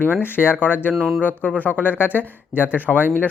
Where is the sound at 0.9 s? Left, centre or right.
Centre.